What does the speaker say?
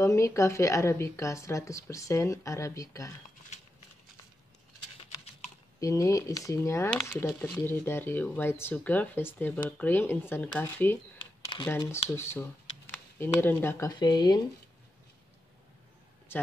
Tommy Cafe Arabica 100% Arabica. Ini isinya sudah terdiri dari white sugar, vegetable cream, instant coffee, dan susu. Ini rendah kafein.